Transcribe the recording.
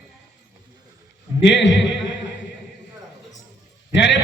દેહ જ્યારે.